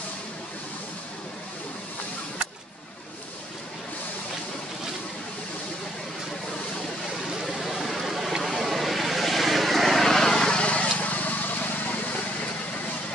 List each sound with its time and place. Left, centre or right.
7.4 s vehicle: centre
10.6 s vehicle: left